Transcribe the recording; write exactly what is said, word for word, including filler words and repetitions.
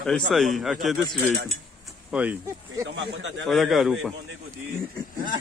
É isso aí, aqui é desse jeito. Olha aí. Olha a garupa.